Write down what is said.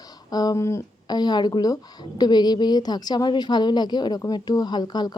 এই হাড়গুলো একটু বেরিয়ে বেরিয়ে থাকছে। আমার বেশ ভালোই লাগে ওরকম একটু হালকা হালকা।